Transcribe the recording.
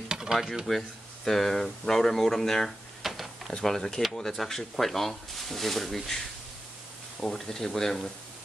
Provide you with the router modem there, as well as a cable that's actually quite long. I was able to reach over to the table there with.